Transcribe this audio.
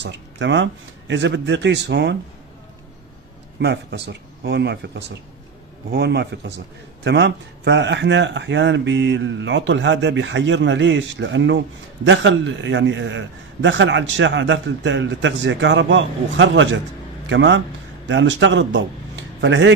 تمام. إذا بدي أقيس هون ما في قصر، هون ما في قصر، وهون ما في قصر. تمام. فإحنا أحيانا بالعطل هذا بيحيرنا. ليش؟ لأنه دخل يعني دخل على الشاحنة دارة التغذية كهرباء وخرجت كمان لأنه اشتغل الضوء، فلهيك.